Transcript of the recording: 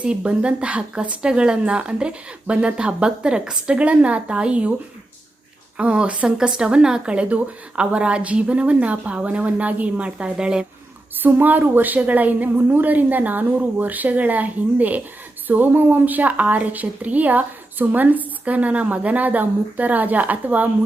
ಬಂದಂತಹ ಕಷ್ಟಗಳನ್ನು, ಅಂದರೆ ಬಂದಂತಹ ಭಕ್ತರ ಕಷ್ಟಗಳನ್ನು ತಾಯಿಯು ಸಂಕಷ್ಟವನ್ನು ಕಳೆದು ಅವರ ಜೀವನವನ್ನು ಪಾವನವನ್ನಾಗಿ ಮಾಡ್ತಾ ಇದ್ದಾಳೆ. ಸುಮಾರು ವರ್ಷಗಳ ಹಿಂದೆ, 300ರಿಂದ 400 ವರ್ಷಗಳ ಹಿಂದೆ ಸೋಮವಂಶ ಆರ್ಯ ಕ್ಷತ್ರಿಯ ಸುಮನಸ್ಕನ ಮಗನಾದ ಮುಕ್ತರಾಜ ಅಥವಾ.